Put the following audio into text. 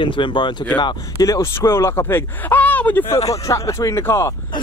Into him, bro, and took him out. You little squeal like a pig. When your foot got trapped between the car.